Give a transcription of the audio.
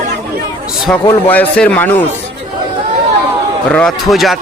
সকল বয়সের মানুষ রথযাত্রা।